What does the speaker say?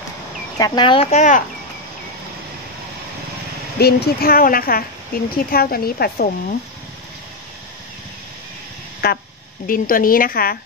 จากนั้นแล้วก็ ดินขี้เถ้านะคะ ดินขี้เถ้าตัวนี้ผสม กับดินตัวนี้นะคะ